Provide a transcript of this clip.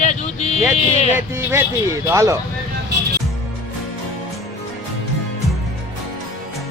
મેથી મેથી મેથી. તો હાલો.